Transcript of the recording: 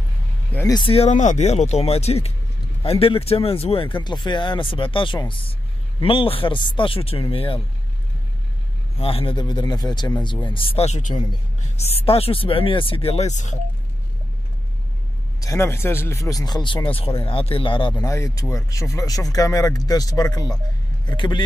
يعني السيارة ناضيه l'automatique. غندير لك ثمن زوين، كنطلب فيها أنا 17 ونص، من الآخر 16 و 800. يلا ها حنا دابا درنا فيها ثمن زوين، 16 و 800، 16 و 700 سيدي، الله يسخر. حنا محتاج الفلوس نخلصوا ناس اخرين. عاطي العرابن، ها هي التوارك. شوف شوف الكاميرا قداش تبارك الله، ركب لي.